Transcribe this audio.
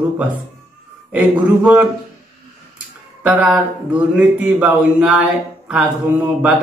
Group আছে। এই গ্রুপর তারার দুর্নীতি বা অন্যায় কাজকর্ম বাধা।